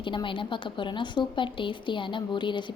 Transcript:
நம்ம என்ன பார்க்க போகிறோம்னா சூப்பர் டேஸ்டியான பூரி ரெசிபி.